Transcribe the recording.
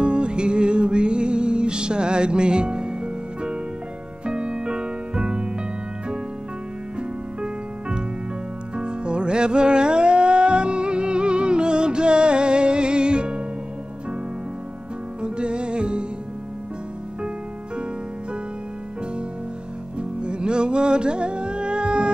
Here beside me. Forever and a day, a day. When no one.